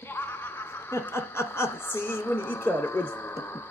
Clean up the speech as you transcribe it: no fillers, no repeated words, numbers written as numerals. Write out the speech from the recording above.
See, even he thought it was.